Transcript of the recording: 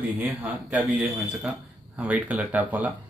ये हाँ क्या भी ये हो सका, हाँ white colour tap वाला।